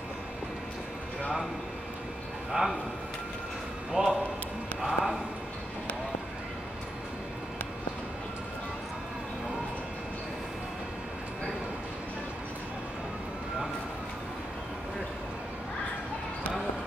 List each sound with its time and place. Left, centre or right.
2.5 s speech: right
3.9 s speech: centre